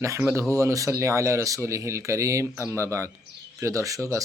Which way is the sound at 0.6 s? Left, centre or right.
Right.